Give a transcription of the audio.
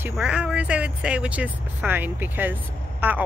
2 more hours, I would say, which is fine because I